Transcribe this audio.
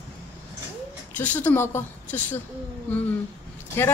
주스도 먹어. 주스. 계란.